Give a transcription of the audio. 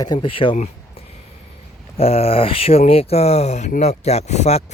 ท่านผู้ชม ช่วงนี้ก็นอกจากฟัก